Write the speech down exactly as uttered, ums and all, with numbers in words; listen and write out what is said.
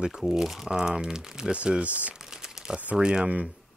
Cool. Um, this is a three M.